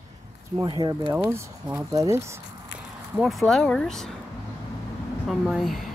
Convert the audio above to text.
More harebells, wild lettuce, more flowers on my